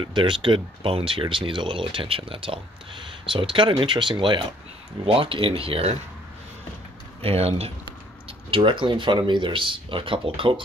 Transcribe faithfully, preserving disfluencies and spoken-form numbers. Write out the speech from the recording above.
There's good bones here, just needs a little attention, that's all. So it's got an interesting layout. You walk in here, and directly in front of me there's a couple coat